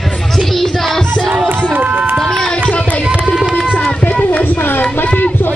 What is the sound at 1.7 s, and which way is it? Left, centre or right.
Run, right.